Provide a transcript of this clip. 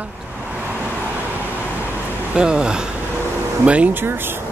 Mangers.